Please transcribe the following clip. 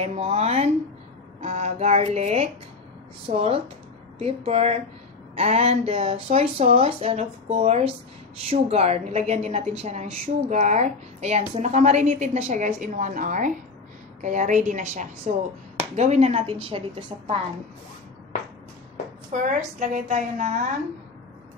Lemon, garlic, salt, pepper, and soy sauce, and of course, sugar. Nilagyan din natin siya ng sugar. Ayan, so nakamarinated na siya guys in 1 hour. Kaya ready na siya. So, gawin na natin siya dito sa pan. First, lagay tayo ng